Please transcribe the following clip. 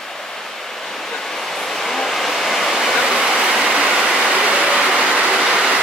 (no speech)